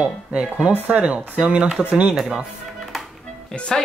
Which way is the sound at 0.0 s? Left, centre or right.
Centre.